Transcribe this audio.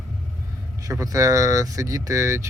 Щоб оце сидіти.